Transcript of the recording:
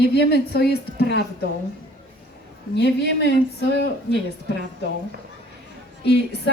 Nie wiemy, co jest prawdą. Nie wiemy, co nie jest prawdą. I